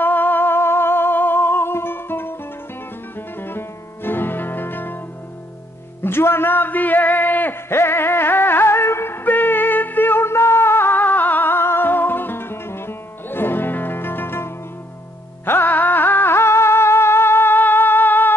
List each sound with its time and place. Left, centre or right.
0.0 s music: left
6.0 s a sound: left
7.7 s music: left
11.0 s music: left